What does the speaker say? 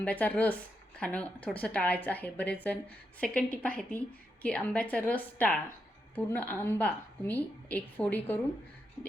आंब्याचा रस खाणं थोडंसं टाळायचं आहे. बरेच जण सेकंड टिप आहे ती की आंब्याचा रस टाळा. पूर्ण आंबा तुम्ही एक फोडी करून.